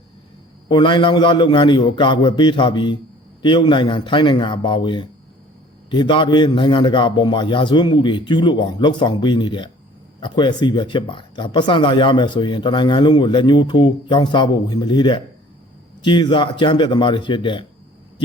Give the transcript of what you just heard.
အွန်လိုင်းလောင်းကစားလုပ်ငန်းတွေကိုအကာအကွယ်ပေးထားပြီးတရုတ်နိုင်ငံထိုင်းနိုင်ငံအပါအဝင်ဒေသတွင်းနိုင်ငံတကာအပေါ်မှာရာဇဝတ်မှုတွေကျူးလွန်အောင်လှုံ့ဆော်ပေးနေတဲ့အဖွဲ့အစည်းပဲဖြစ်ပါတယ်။ဒါပိုက်ဆံသာရမယ်ဆိုရင်တနိုင်ငံလုံးကိုလက်ညှိုးထိုးရောင်းစားဖို့ဝန်မလေးတဲ့ကြေးစားအကြမ်းဖက်သမားတွေဖြစ်တဲ့။